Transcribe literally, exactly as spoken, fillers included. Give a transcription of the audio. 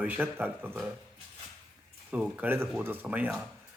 ಭವಿಷ್ಯತ್ತಾಗ್ತದೆ. So ಕಳೆದು ಹೋದ ಸಮಯ.